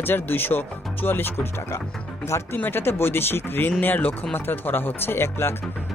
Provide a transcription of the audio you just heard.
244 কোটি টাকা। ঘাটতি মেটাতে বৈদেশিক ঋণ নেয়ার লক্ষ্যমাত্রা ধরা হচ্ছে 1 লাখ।